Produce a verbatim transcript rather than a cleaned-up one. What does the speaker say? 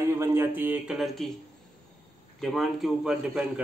भी बन जाती है एक कलर की, डिमांड के ऊपर डिपेंड करता।